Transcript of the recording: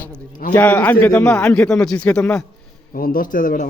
আমি খেতাম না, আমি খেতাম না, চিজ খেতাম না। এখন 10 টাকা বেটা।